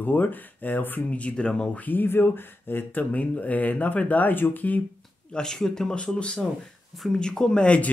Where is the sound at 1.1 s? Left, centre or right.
Left.